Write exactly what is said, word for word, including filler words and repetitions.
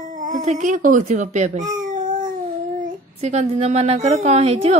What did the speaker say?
ତୋତେ କିଏ କହୁଛି ଗପିବା ପାଇଁ? ସେ କଣ ଦିନ ମାନଙ୍କର କଣ ହେଇଛି?